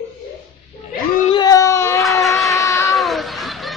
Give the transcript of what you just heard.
Iya.